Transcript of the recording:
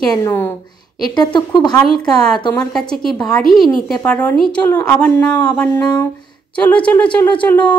কেন? এটা তো খুব হালকা, তোমার কাছে কি ভারী? নিতে পারোনি? চলো আবার নাও, আবার নাও, চলো চলো চলো চলো।